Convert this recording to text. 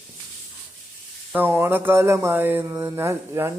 ഓണക്കാലമായതിനാൽ.